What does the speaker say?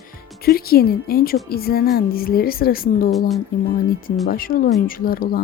Türkiye'nin en çok izlenen dizileri sırasında olan Emanet'in başrol oyuncuları olan